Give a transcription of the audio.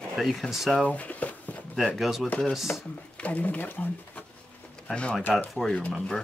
that you can sew that goes with this? I didn't get one. I know, I got it for you, remember?